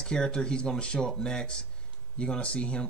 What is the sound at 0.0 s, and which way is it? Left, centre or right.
Speech, centre.